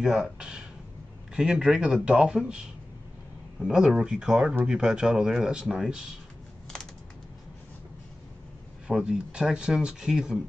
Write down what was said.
Got Kenyan Drake of the Dolphins. Another rookie card, rookie patch auto there. That's nice. For the Texans, Keith